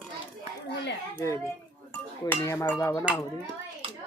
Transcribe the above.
જોઈ લો, કોઈ નહીં, અમારા બા બનાવો.